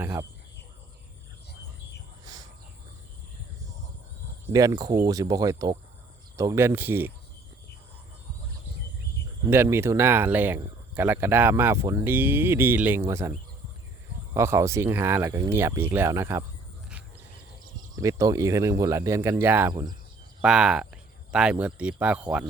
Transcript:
นะครับ เดือนคูสิบ่ค่อยตก ตกเดือนขีก เดือนมิถุนาแล้ง กรกฎามาฝนดีดีเร่งว่าซั่น พอเข้าสิงหาแล้วก็เงียบอีกแล้วนะครับ ไปตกอีกเทื่อหนึ่งพุ้นล่ะ เดือนกันยาพุ้น ปลาตายหมดติ ปลาขอน